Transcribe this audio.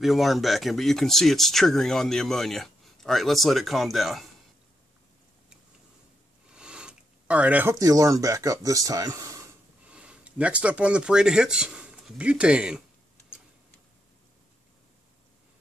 The alarm back in, but you can see it's triggering on the ammonia. All right, let's let it calm down. All right, I hooked the alarm back up this time. Next up on the parade of hits, butane.